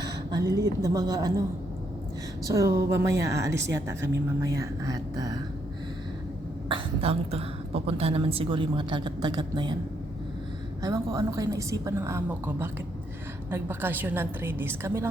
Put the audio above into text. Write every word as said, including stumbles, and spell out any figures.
Ang liliit na mga ano. So, mamaya, aalis yata kami mamaya at uh, tawag to, pupunta naman siguro yung mga dagat-dagat na yan. Ewan ko ano kayo naisipan ng amo ko, bakit nagbakasyon ng three days. Kami lang.